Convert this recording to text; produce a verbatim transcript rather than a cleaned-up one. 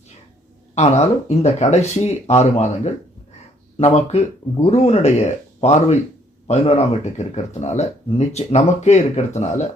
ஆனாலும் இந்த கடைசி ஆறு மாதங்கள் நமக்கு குருவினுடைய பார்வை பதினோராம் வீட்டுக்கு இருக்கிறதுனால, நிச்சயம் நமக்கே இருக்கிறதுனால.